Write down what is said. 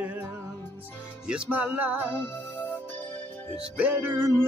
Yes, my life is better.